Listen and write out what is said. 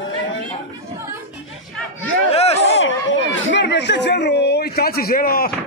Yes! Mer ve te zel ro, i ta chi zel a.